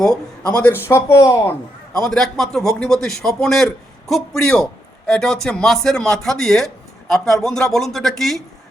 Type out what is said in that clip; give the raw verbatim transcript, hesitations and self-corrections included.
আমাদের স্বপন, আমাদের একমাত্র ভগ্নিপতি স্বপনের খুব প্রিয়, এটা হচ্ছে মাছের মাথা দিয়ে। আপনার বন্ধুরা বলুন তো এটা কি?